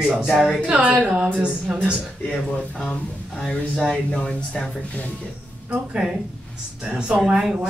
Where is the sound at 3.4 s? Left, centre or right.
Centre.